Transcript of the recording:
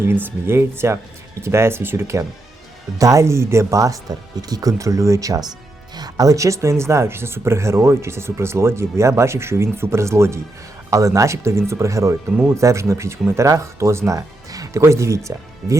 Він сміється і кидає свій сюрікен. Далі йде Бастер, який контролює час. Але чесно, я не знаю, чи це супергерой, чи це суперзлодій, бо я бачив, що він суперзлодій. Але начебто він супергерой, тому це вже напишіть в коментарях, хто знає. Так ось дивіться, він.